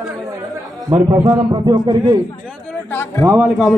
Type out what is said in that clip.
మరి ప్రసాదం ప్రతి ఒక్కరికి రావాలి కాబట్టి.